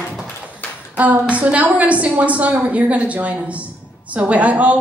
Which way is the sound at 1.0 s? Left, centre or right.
Right.